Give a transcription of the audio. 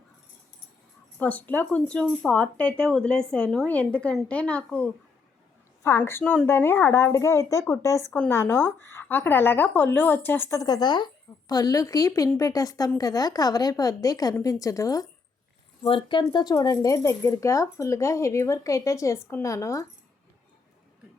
ఫస్ట్లో కొంచెం పార్ట్ అయితే వదిలేసాను, ఎందుకంటే నాకు ఫంక్షన్ ఉందని హడావిడిగా అయితే కుట్టేసుకున్నాను. అక్కడ ఎలాగా పళ్ళు వచ్చేస్తుంది కదా, పళ్ళుకి పిన్ పెట్టేస్తాం కదా, కవర్ అయిపోద్ది, కనిపించదు. వర్క్ అంతా చూడండి దగ్గరగా ఫుల్గా హెవీ వర్క్ అయితే చేసుకున్నాను.